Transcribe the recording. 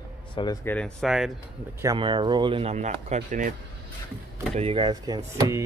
So let's get inside. The camera rolling, I'm not cutting it so you guys can see.